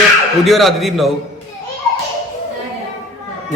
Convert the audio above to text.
പുതിയൊരു അതിഥി ഉണ്ടാവും.